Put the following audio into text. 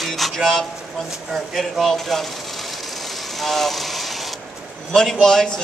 Do the job or get it all done. Money-wise,